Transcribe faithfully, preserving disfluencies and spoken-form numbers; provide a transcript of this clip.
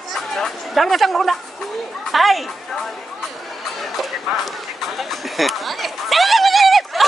だるまさんがこんな。はい。